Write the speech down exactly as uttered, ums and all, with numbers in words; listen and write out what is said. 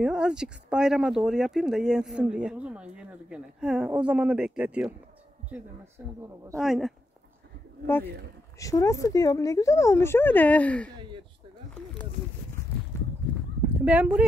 Azıcık bayrama doğru yapayım da yensin diye. O zaman yenir gene. He, o zamanı bekletiyorum. Hiç edemezsen dolaba. Aynen. Bak şurası diyorum ne güzel olmuş öyle. Yer işte. Ben buraya